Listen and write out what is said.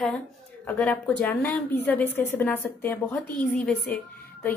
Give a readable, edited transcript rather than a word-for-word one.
है। अगर आपको जानना है हम पिज़्ज़ा बेस कैसे बना सकते हैं बहुत ही इजी वे से, तो।